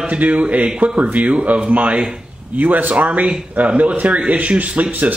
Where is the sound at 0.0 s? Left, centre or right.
Right.